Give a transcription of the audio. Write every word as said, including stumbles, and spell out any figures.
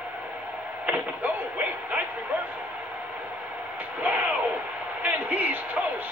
Oh, wait, nice reversal. Wow! And he's toast.